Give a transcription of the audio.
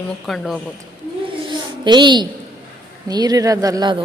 ಮುಕ್ಕೊಂಡು ಹೋಗ್ಬೋದು. ಏಯ್, ನೀರಿರೋದಲ್ಲ ಅದು.